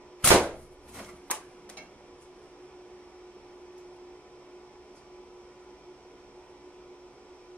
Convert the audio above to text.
(no speech)